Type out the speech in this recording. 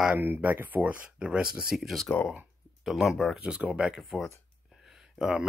Back and forth. The rest of the seat could just go, the lumbar could just go back and forth.